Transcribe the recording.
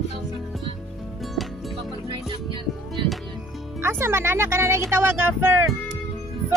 Asa man anak kana na gitawag nga fur.